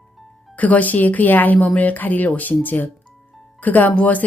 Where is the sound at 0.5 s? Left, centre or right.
Left.